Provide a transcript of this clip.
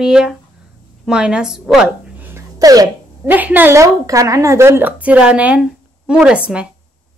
Minus y. طيب، نحن لو كان عندنا هدول الاقترانين مو رسمة.